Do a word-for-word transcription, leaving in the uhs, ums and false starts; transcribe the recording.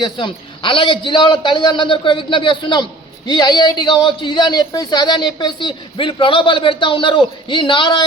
చేస్తున్నాం. అలాగే జిల్లాలో తల్లిదండ్రులందరూ కూడా విజ్ఞప్తి చేస్తున్నాం. ఈ ఐఐటి కావచ్చు, ఇదే అని చెప్పేసి, అదే అని చెప్పేసి వీళ్ళు ప్రలోభాలు పెడతా ఉన్నారు. ఈ నారాయణ.